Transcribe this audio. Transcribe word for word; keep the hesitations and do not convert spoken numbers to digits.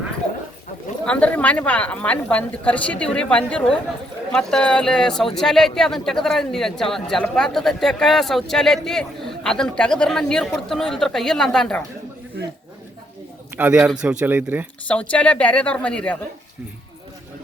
ಅಂದ್ರೆ ಮನೆ ಬ ಮನೆ ಬಂದು ಕರ್ಸಿದ್ದೀವ್ರಿ, ಬಂದಿರು. ಮತ್ತು ಅಲ್ಲಿ ಶೌಚಾಲಯ ಐತಿ, ಅದನ್ನ ತೆಗೆದ್ರ ನಿ- ಜ- ಜಲಪಾತದ ತೆಕ ಶೌಚಾಲಯ ಐತಿ, ಅದನ್ನ ತೆಗೆದ್ರ ನಾನು ನೀರು ಕೊಡ್ತನು, ಇಲ್ದ್ರ ಇಲ್ಲ ಅಂದಾನ್ರಿ ಅವ. ಅದು ಯಾರ್ದು ಶೌಚಾಲಯ ಐತ್ರಿ? ಶೌಚಾಲಯ ಬ್ಯಾರೆದವ್ರ ಮನಿ ರೀ ಅದು.